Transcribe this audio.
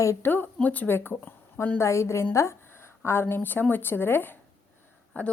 ಇಟ್ಟು ಮುಚ್ಚಬೇಕು. ಒಂದು 5ರಿಂದ 6 ನಿಮಿಷ ಮುಚ್ಚಿದ್ರೆ ಅದು.